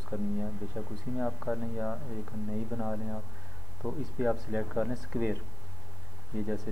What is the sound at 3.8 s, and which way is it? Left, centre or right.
Speech, right.